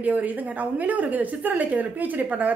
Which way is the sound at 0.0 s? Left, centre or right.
Right.